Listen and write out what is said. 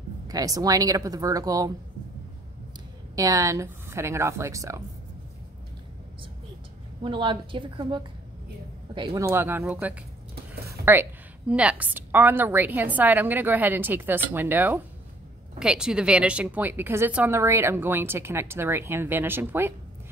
Okay, so lining it up with the vertical and cutting it off like so. So wait, you want to log, do you have your Chromebook? Yeah. Okay, you want to log on real quick? All right, next, on the right-hand side, I'm going to go ahead and take this window, okay, to the vanishing point. Because it's on the right, I'm going to connect to the right-hand vanishing point.